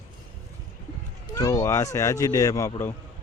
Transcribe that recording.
જો આ છે આજી ડેમ આપણો.